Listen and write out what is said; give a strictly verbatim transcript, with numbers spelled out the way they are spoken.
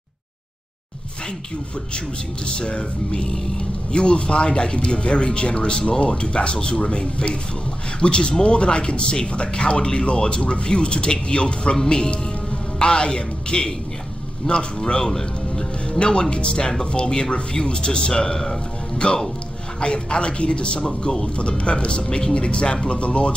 Thank you for choosing to serve me. You will find I can be a very generous lord to vassals who remain faithful, which is more than I can say for the cowardly lords who refuse to take the oath from me. I am king, not Roland. No one can stand before me and refuse to serve. Go! I have allocated a sum of gold for the purpose of making an example of the lords.